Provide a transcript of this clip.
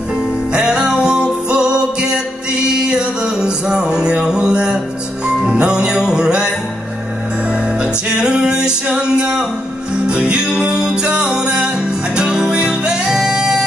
And I won't forget the others on your left and on your right. A generation gone, though you moved on, I know you're there.